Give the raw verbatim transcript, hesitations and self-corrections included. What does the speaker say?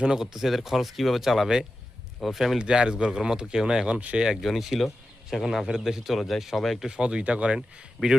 করতেছে এদের খরচ কিভাবে চালাবে। ওর ফ্যামিলিতে আর রোজগার করার মতো কেউ না, এখন সে একজনই ছিল, সে এখন আফের দেশে চলে যায়। সবাই একটু সহযোগিতা করেন ভিডিও।